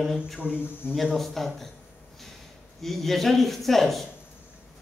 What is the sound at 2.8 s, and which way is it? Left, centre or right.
A man's voice, centre.